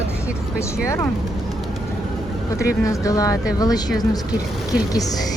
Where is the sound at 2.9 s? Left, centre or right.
Centre.